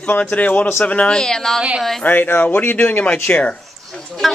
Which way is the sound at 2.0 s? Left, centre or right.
Left.